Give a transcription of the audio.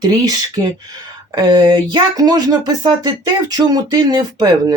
Трішки. Як можна писати те, в чому ти не впевнений?